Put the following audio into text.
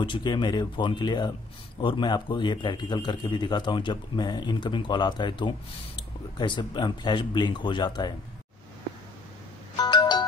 हो चुके हैं मेरे फ़ोन के लिए। और मैं आपको ये प्रैक्टिकल करके भी दिखाता हूँ, जब मैं इनकमिंग कॉल आता है तो कैसे फ्लैश ब्लिंक हो जाता है।